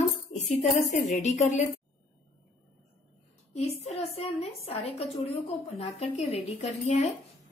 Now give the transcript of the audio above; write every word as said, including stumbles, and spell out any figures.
इसी तरह से रेडी कर लेते। इस तरह से हमने सारे कचौड़ियों को बना करके रेडी कर लिया है।